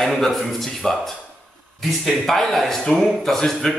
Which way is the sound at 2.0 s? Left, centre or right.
Centre.